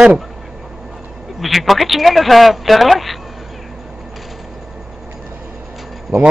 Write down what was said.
Pues, ¿y por qué chingadas a te relanzas? No.